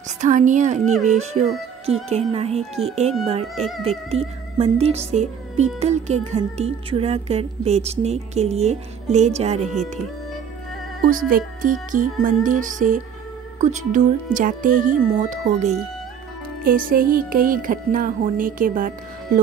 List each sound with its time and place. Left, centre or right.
0.2 s speech: right
11.1 s speech: right